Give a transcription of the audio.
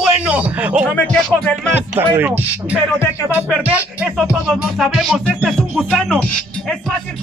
Bueno. No me quejo del más bueno, pero de que va a perder, eso todos lo sabemos. Este es un gusano. Es fácil.